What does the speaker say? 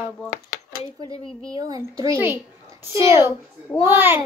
Ready for the reveal in 3, 2, 1.